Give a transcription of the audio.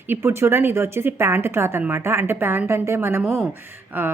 ఇప్పుడు చూడండి, ఇది వచ్చేసి ప్యాంట్ క్లాత్ అనమాట. అంటే ప్యాంట్ అంటే మనము